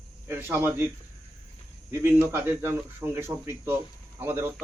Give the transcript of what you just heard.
এর সামাজিক বিভিন্ন কাজের সঙ্গে সম্পৃক্ত আমাদের।